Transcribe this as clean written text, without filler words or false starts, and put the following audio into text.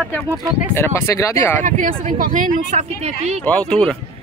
Ter alguma proteção. Era para ser gradeado. A criança vem correndo, não sabe o que tem aqui. Qual a altura?